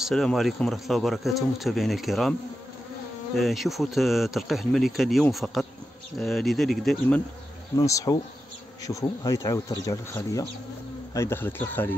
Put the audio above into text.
السلام عليكم ورحمة الله وبركاته متابعينا الكرام. شوفوا تلقيح الملكة اليوم فقط، لذلك دائما ننصحوا. شوفوا هاي تعاود ترجع للخلية، هاي دخلت للخلية.